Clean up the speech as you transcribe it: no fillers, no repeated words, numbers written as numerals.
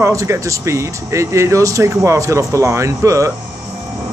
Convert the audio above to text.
While to get to speed. It does take a while to get off the line, but